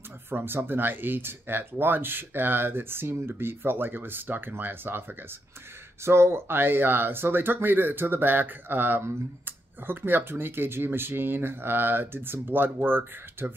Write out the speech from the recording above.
from something I ate at lunch that seemed to be, felt like it was stuck in my esophagus. So they took me to the back, hooked me up to an EKG machine, did some blood work to